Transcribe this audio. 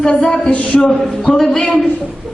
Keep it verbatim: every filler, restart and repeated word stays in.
Сказати, що коли ви